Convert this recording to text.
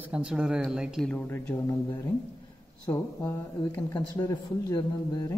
Consider a lightly loaded journal bearing. So we can consider a full journal bearing.